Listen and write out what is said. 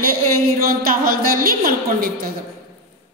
ಇರುವಂಥ ಹೊಲದಲ್ಲಿ ಮಲ್ಕೊಂಡಿತ್ತದು.